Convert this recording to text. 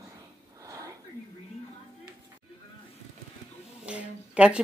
Yeah. Got your